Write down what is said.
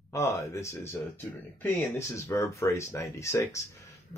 Hi, this is Tutor Nick P, and this is verb phrase 96.